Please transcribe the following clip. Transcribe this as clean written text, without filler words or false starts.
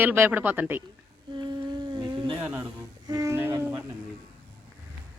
భయపడిపోతుంటాయి. మీ చిన్నయ్య గారిని అడుగు, మీ చిన్నయ్య గారిని పాటు నేను.